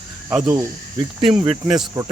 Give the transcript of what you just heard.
ಅದು victim witness.